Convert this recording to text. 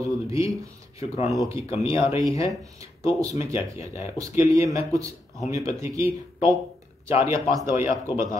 भी शुक्राणुओं की कमी आ रही है, तो उसमें क्या किया जाए। उसके लिए मैं कुछ होम्योपैथी की टॉप 4 या 5 दवाई आपको बता।